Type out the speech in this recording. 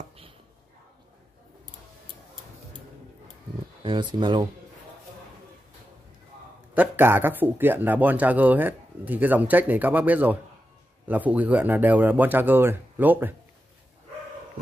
Shimano. Tất cả các phụ kiện là Bontrager hết. Thì cái dòng check này các bác biết rồi, là phụ kiện là đều là Bontrager này, lốp này.